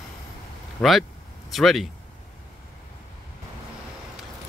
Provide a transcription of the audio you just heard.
Right, it's ready.